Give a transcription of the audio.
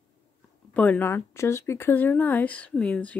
But not just because you're nice means